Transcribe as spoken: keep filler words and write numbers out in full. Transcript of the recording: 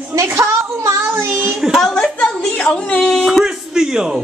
Nicole Umali. Alyssa Leone. Chris Theo.